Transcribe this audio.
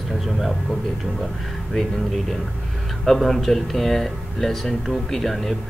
जो मैं आपको भेजूँगा with in reading. अब हम चलते हैं लेसन 2 की जानिब।